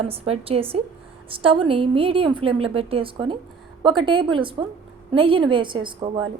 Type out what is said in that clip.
Spread చేసి స్టవ్ని medium ఫ్లేమ్లో పెట్టేసుకొని 1 టేబుల్ స్పూన్ నెయ్యిని వేసేసుకోవాలి.